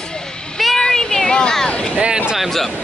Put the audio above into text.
Very, very loud. And time's up.